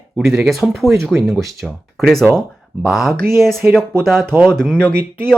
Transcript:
우리들에게 선포해주고 있는 것이죠. 그래서 마귀의 세력보다 더 능력이 뛰어.